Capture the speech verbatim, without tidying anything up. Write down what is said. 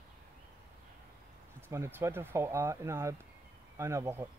Jetzt meine zweite V A innerhalb einer Woche.